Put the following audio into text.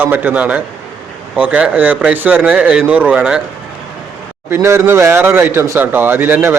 പറ്റുന്നതാണ്. Okay, price വരുന്നത് 700 രൂപയാണ്. പിന്നെ വരുന്നത് വേറൊരു ഐറ്റംസ് ആണ് കേട്ടോ. അതിൽ തന്നെ.